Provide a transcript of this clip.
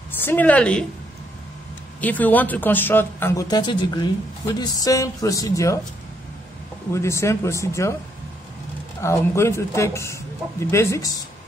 Similarly, if we want to construct angle 30 degree with the same procedure, I'm going to take the basics.